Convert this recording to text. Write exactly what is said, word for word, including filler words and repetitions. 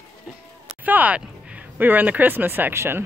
Thought we were in the Christmas section.